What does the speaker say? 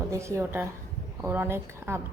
দেখি ওটা ওর অনেক।